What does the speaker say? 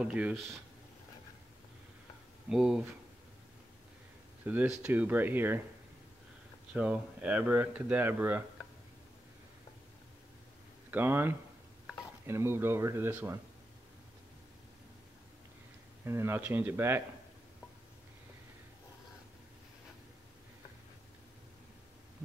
Juice move to this tube right here. So abracadabra, it's gone, and it moved over to this one. And then I'll change it back.